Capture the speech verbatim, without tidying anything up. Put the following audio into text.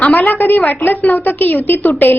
आम्हाला कधी वाटलंच नव्हतं की युती तुटेल.